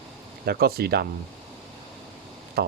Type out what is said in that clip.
แล้วก็สีดำ